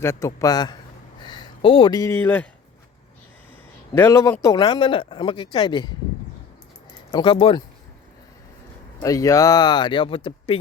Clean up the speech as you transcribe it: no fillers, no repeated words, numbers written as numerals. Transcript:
การตกปลา โอ้ดีดีเลย เดี๋ยวระวังตกน้ำนั่นน่ะเอามาใกล้ๆดิ เอาข้างบน ไอ้ยาเดี๋ยวผมจะปิ้ง